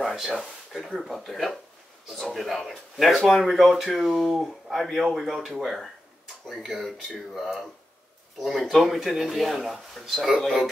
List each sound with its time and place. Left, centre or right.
0.0 s speech: centre